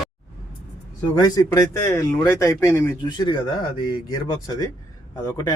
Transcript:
So guys, ఇప్పుడైతే load అయితే అయిపోయింది. మీరు చూసిరు కదా, అది గేర్ బాక్స్, అది ఒకటే.